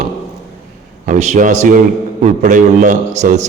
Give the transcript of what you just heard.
അവിശ്വാസികൾ ഉൾപ്പെടെയുള്ള.